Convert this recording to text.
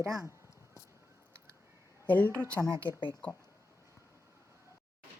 ಎಲ್ಲರೂ ಚೆನ್ನಾಗಿರಬೇಕು.